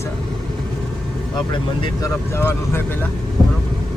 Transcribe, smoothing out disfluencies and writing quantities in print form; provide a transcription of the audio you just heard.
આપણે મંદિર તરફ જવાનું છે પહેલાં, બરોબર.